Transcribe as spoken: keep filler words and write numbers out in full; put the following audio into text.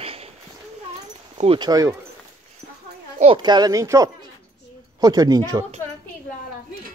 Kulcshajó. Ott kell, nincs ott? Hogy, hogy nincs ott? Ott van a tégla alatt.